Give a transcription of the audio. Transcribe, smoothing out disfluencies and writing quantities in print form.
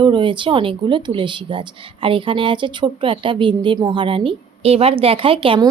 রয়েছে অনেকগুলো তুলসী গাছ। আর এখানে আছে ছোট্ট একটা বৃন্দে মহারানী। এবার দেখায় কেমন।